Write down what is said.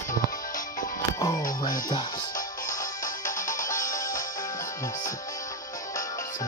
Oh, right at that.